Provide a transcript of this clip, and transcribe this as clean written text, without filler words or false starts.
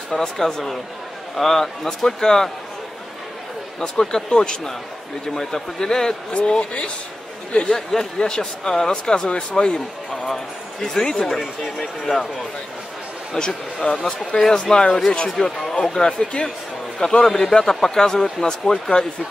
Рассказываю. Насколько точно, видимо, это определяет по... Я сейчас рассказываю своим зрителям. Да. Значит, насколько я знаю, речь идет о графике, в котором ребята показывают, насколько эффективно.